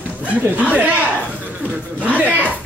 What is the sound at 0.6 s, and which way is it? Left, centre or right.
Speech, centre.